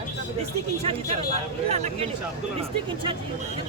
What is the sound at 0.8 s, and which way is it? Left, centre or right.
Speech, centre.